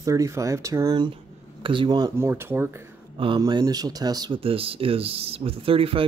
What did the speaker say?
35 turn because you want more torque. My initial test with this is with a 35